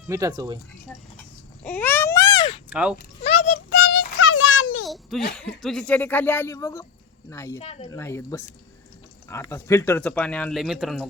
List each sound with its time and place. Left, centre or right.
0.1 s speech: centre
1.6 s baby cry: centre
2.6 s speech: centre
3.2 s a sound: left
4.9 s a sound: centre
5.6 s speech: centre
7.6 s speech: left
7.9 s speech: centre